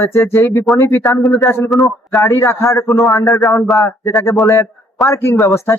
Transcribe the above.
হয়েছে, যেই বিপণী বিতানগুলোতে আসলে কোনো গাড়ি রাখার কোনো আন্ডারগ্রাউন্ড বা যেটাকে বলে পার্কিং ব্যবস্থা।